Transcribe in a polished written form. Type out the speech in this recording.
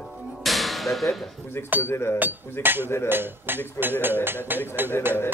La tête, vous explosez la, vous explosez la, vous explosez la, vous explosez la.